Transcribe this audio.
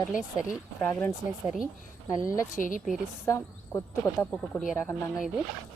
கலர்லேயும் சரி, ஃப்ராக்ரன்ஸ்லேயும் சரி, நல்ல செடி பெருசாக கொத்து கொத்தாக பூக்கக்கூடிய ரகம் தாங்க இது.